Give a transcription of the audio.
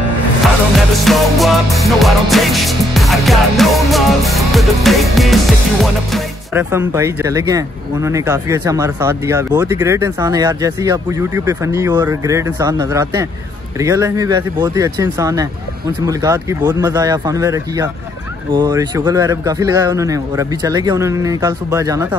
I don't ever slow up, no I don't take I got no love for the fakeness. If you wanna play। FM भाई चले गए हैं, उन्होंने काफ़ी अच्छा हमारा साथ दिया। बहुत ही ग्रेट इंसान है यार। जैसे ही आपको यूट्यूब पे फ़नी और ग्रेट इंसान नज़र आते हैं, रियल लाइफ में भी ऐसे बहुत ही अच्छे इंसान हैं। उनसे मुलाकात की, बहुत मज़ा आया, फ़न वगैरह किया और शुगल वगैरह भी काफ़ी लगाया उन्होंने। और अभी चले गए, उन्होंने कल सुबह जाना था।